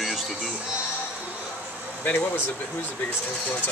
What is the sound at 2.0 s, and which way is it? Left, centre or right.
Speech, left.